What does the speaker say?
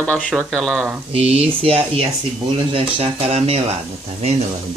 Baixou aquela... Isso, e a cebola já está caramelada, tá vendo?